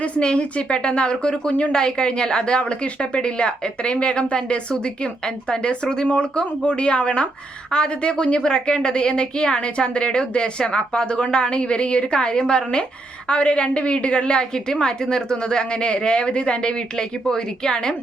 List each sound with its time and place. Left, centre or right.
0.0 s a woman's voice: left